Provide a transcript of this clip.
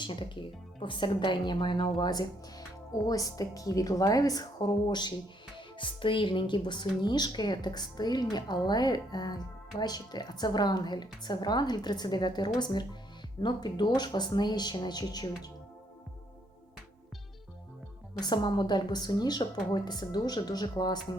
Такі повсякденні, я маю на увазі. Ось такі від Levi's хороші, стильненькі босоніжки, текстильні, але, бачите, а це Врангель. Це Врангель, 39 розмір, но підошва знищена чуть-чуть. Ну, сама модель босоніжок, погодьтеся, дуже-дуже класна.